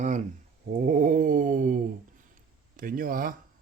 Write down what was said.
Oh. Tignan nyo ha.